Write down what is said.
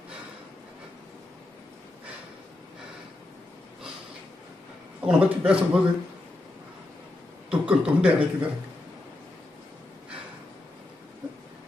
அவனை பற்றி பேசும்போது துக்கம் தொண்டை அடைக்குது எனக்கு.